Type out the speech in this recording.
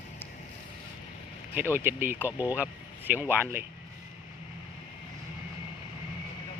HO7D เกาะโบครับ เสียงหวานเลย